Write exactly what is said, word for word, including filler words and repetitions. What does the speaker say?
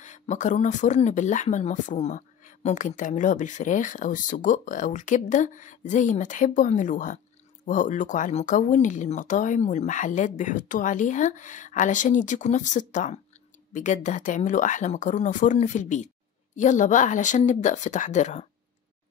مكرونة فرن باللحمة المفرومة، ممكن تعملوها بالفراخ أو السجق أو الكبدة، زي ما تحبوا اعملوها. وهقول لكم على المكون اللي المطاعم والمحلات بيحطوه عليها علشان يديكوا نفس الطعم. بجد هتعملوا أحلى مكرونة فرن في البيت. يلا بقى علشان نبدأ في تحضيرها.